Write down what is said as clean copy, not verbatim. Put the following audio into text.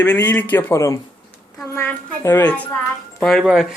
Ben iyilik yaparım. Tamam. Hadi Evet. bay bay. Bay bay.